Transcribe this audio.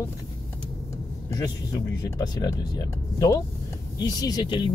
Je suis obligé de passer la deuxième. Donc, ici, c'était.